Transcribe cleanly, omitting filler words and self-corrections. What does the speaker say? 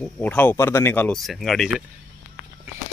उठाओ पर्दा निकालो उससे गाड़ी से।